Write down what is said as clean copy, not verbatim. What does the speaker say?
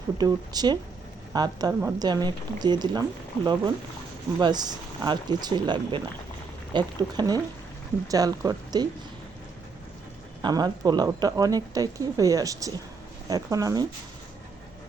ফুটে উঠছে। আর তার মধ্যে আমি একটু দিয়ে দিলাম লবণ, বাস আর কিছুই লাগবে না। একটুখানি জাল করতেই আমার পোলাওটা অনেকটাই কি হয়ে আসছে। এখন আমি।